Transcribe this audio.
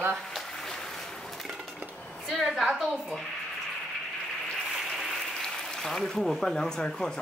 了，接着炸豆腐。炸的豆腐拌凉菜可香。